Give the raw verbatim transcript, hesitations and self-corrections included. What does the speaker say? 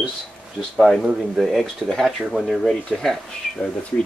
Just by moving the eggs to the hatcher when they're ready to hatch, uh, the three.